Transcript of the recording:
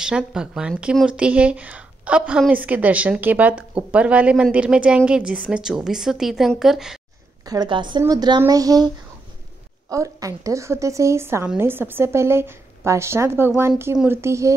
पार्श्वनाथ भगवान की मूर्ति है। अब हम इसके दर्शन के बाद ऊपर वाले मंदिर में जाएंगे जिसमें 2400 तीर्थंकर खड़गासन मुद्रा में है। और एंटर होते से ही सामने सबसे पहले पार्श्वनाथ भगवान की मूर्ति है।